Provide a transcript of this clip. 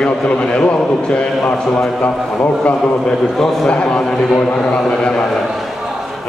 Ottelu menee luovutukseen. Laaksolaita on loukkaantunut, ei pysty ottelemaan, eli voitto Kalle Rämälle.